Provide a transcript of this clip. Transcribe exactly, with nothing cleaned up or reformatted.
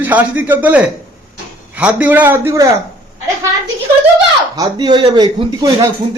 সাহসী কেউ তোলে? হাত দিয়ে ওরা, হাত দিয়ে ওরা। আরে হাত দিয়ে কি করে তুলবো? হাত দিয়ে হয়ে যাবে। খুন্তি কই? খুন্তি।